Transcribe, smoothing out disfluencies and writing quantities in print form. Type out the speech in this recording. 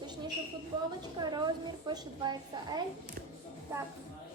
Точніше футболочка, розмір пише 2XL. Так.